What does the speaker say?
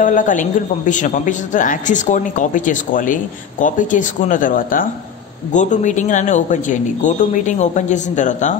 వాళ్ళకి ఆ లింక్ని పంపించిన తర్వాత యాక్సిస్ కోడ్ని కాపీ చేసుకోవాలి. కాపీ చేసుకున్న తర్వాత go to meeting అని ఓపెన్ చేయండి. Go to meeting open చేసిన తర్వాత.